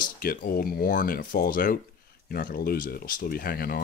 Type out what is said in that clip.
Get old and worn and it falls out, you're not going to lose it. It'll still be hanging on.